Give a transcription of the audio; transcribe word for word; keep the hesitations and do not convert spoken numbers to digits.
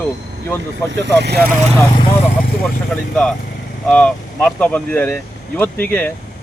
ಈ ಒಂದು ಸ್ವಚ್ಛತಾ ಅಭಿಯಾನವನ್ನು ಸುಮಾರು ಹತ್ತು ವರ್ಷಗಳಿಂದ ಆ, ಮಾಡ್ತಾ ಬಂದಿದ್ದಾರೆ. ಇವತ್ತಿಗೆ.